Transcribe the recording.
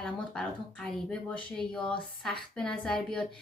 کلمات براتون غریبه باشه یا سخت به نظر بیاد.